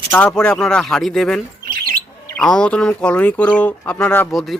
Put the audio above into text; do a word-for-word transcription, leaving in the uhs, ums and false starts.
তারপরে আপনারা হাঁড়ি দেবেন। আমার মতন কলোনি করেও আপনারা বদ্রি।